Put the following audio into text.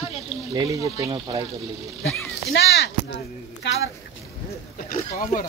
ले लीजिए, तेल में फ्राई कर लीजिए। ना।